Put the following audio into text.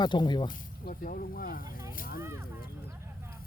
มาทงพี่วะ ว่าเสียวลงมาให้หลานเดี๋ยว